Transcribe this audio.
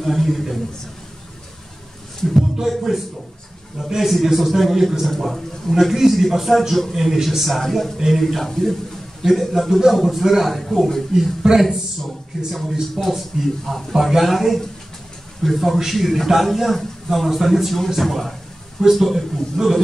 Indipendenza. Il punto è questo, la tesi che sostengo io è questa qua. Una crisi di passaggio è necessaria, è inevitabile, e la dobbiamo considerare come il prezzo che siamo disposti a pagare per far uscire l'Italia da una stagnazione secolare. Questo è il punto. Noi